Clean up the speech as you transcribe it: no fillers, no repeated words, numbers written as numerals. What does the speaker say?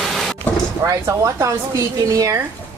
Right, so what I'm speaking here.